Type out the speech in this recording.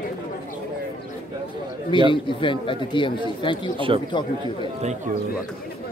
Meeting event at the DMZ. Thank you. I will be talking with you again. Thank you. You're welcome.